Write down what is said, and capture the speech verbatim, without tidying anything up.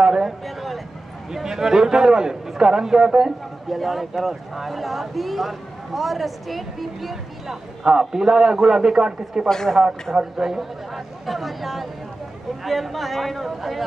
आ रहे हैं? B P L वाले। इसका रंग क्या होता है? गुलाबी और state B P L पीला। हाँ, पीला या गुलाबी कार्ड किसके पास है? हाथ हाथ उठाइए। लाल।